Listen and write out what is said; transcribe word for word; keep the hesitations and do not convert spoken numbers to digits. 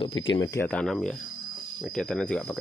Untuk bikin media tanam ya. Media tanam juga pakai.